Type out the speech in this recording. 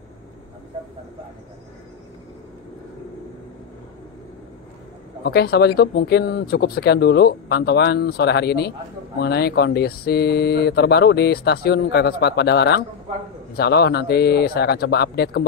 Oke, sahabat YouTube, mungkin cukup sekian dulu pantauan sore hari ini mengenai kondisi terbaru di stasiun kereta cepat Padalarang. Insya Allah nanti saya akan coba update kembali.